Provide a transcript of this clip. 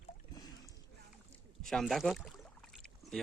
श्याम दाखव.